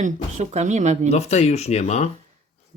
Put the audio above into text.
Szukam, nie ma więcej. No w tej już nie ma.